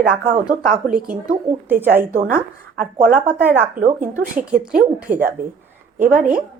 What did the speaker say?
রাখা হতো তাহলে কিন্তু উঠতে চাইতো না, আর কলা পাতায় রাখলেও কিন্তু সেক্ষেত্রে উঠে যাবে। এবারে।